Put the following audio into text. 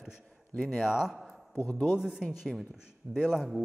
linear por 12 cm de largura.